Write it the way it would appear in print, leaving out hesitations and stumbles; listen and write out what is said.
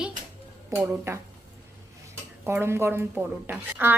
পরোটা, গরম গরম পরোটা। আর।